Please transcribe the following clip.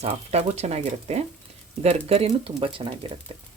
ಸಾಫ್ಟಾಗೂ ಚೆನ್ನಾಗಿರುತ್ತೆ, ಗರ್ಗರಿನೂ ತುಂಬ ಚೆನ್ನಾಗಿರುತ್ತೆ.